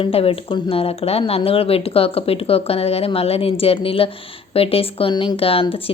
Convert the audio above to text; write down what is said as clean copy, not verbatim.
పెట్టుకుంటున్నారు అక్కడ. నన్ను కూడా పెట్టుకోక పెట్టుకోక అన్నది, కానీ మళ్ళీ నేను జర్నీలో పెట్టేసుకొని ఇంకా అంత.